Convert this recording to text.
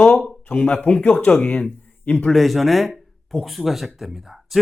정말 본격적인 인플레이션의 복수가 시작됩니다. 즉